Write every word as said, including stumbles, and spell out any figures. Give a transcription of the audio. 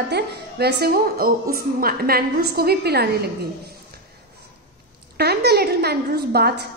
हैं, वैसे वो उस मैनग्रूव्स को भी पिलाने लग गई। And the little mangroves bathed.